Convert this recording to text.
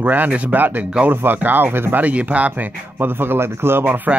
Grind. It's about to go the fuck off. It's about to get popping. Motherfucker like the club on a Friday.